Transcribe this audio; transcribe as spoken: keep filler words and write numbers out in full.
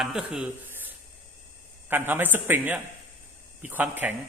ก็คือ การทำให้สปริงเนี่ย มีความแข็ง